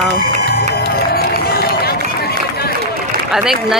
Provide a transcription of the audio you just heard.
I think